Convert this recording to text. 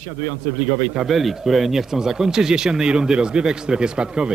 Siadujące w ligowej tabeli, które nie chcą zakończyć jesiennej rundy rozgrywek w strefie spadkowej.